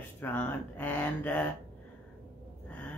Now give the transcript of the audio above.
Restaurant, and